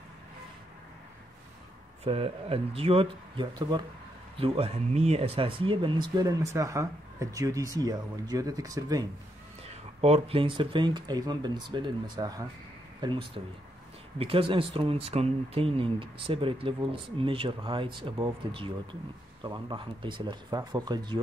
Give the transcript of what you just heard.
فال geoid يعتبر ذو أهمية أساسية بالنسبة للمساحة الجيوديسية أو ال geodetic surveying or plane surveying، أيضا بالنسبة للمساحة المستوية. Because instruments containing separate levels measure heights above the geoid. طبعا راح نقيس الارتفاع فوق ال geoid.